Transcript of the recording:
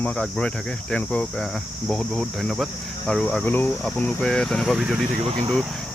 আমাক আগবঢ়াই থাকে, তেওঁলোকক বহুত বহুত ধন্যবাদ। আৰু আগলৈও আপোনালোকে তেনেকুৱা ভিডিঅ' দি থাকিব, কিন্তু।